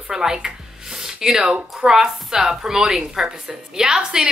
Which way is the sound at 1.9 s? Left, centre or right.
Centre.